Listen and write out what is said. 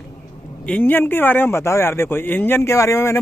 Engine के बारे में बताओ यार, देखो इंजन के बारे में मैंने।